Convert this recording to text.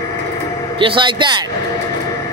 Just like that.